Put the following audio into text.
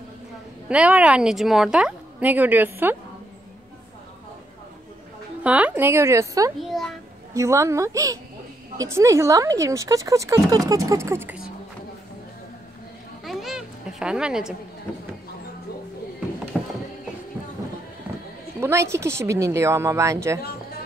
Ne var anneciğim orada? Ne görüyorsun? Ha? Ne görüyorsun? Yılan. Yılan mı? Hii! İçine yılan mı girmiş? Kaç kaç kaç kaç kaç kaç kaç kaç. Anne. Efendim anneciğim. Buna iki kişi biniliyor ama bence.